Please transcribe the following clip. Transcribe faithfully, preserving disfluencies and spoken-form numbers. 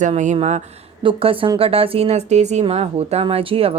महिमा. दुःख संकटासी नसते सीमा, होता माझी अव.